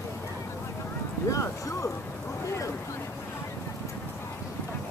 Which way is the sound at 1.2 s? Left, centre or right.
Left.